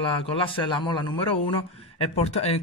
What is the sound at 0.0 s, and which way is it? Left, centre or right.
A man's voice, centre.